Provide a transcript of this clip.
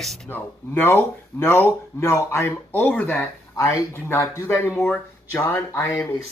No, no, no, no. I am over that. I do not do that anymore. John, I am a